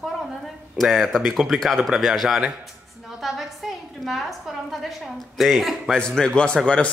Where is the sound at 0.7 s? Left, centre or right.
Centre.